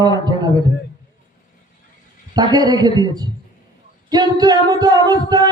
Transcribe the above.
ঠিক না বেঠে? তাকে রেখে দিয়েছে। কিন্তু এমন অবস্থায়।